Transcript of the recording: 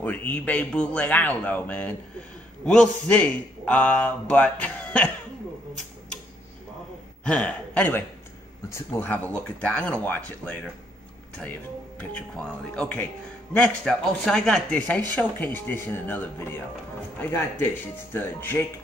Or eBay bootleg. I don't know, man. We'll see. But anyway, we'll have a look at that. I'm going to watch it later. Tell you picture quality. Okay, next up. Oh, so I got this. I showcased this in another video. I got this. It's the Jake.